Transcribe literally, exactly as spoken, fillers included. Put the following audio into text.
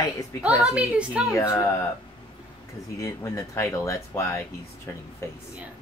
It's because Well, I mean, he, he uh, because he didn't win the title. That's why he's turning face. Yeah.